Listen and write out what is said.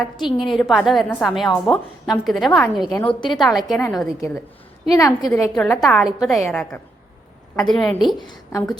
Correct ഇങ്ങനെ ഒരു പത വരുന്ന സമയമാകുമ്പോൾ നമുക്കിതിനെ വാങ്ങി വയ്ക്കാൻ, ഒത്തിരി തിളയ്ക്കാൻ അനുവദിക്കരുത്. ഇനി നമുക്കിതിലേക്കുള്ള താളിപ്പ് തയ്യാറാക്കാം. അതിനുവേണ്ടി നമുക്ക്